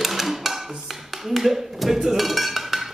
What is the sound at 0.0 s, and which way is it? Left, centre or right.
Music, centre.